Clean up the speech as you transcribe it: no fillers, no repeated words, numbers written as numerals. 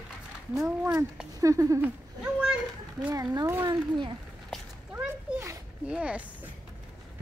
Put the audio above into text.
No one. No one. Yeah, no one here. No one here. Yes.